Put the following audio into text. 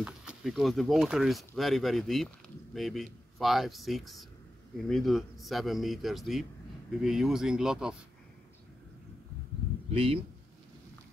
Because the water is very, very deep, maybe 5, 6, in middle 7 meters deep, we will be using a lot of leam.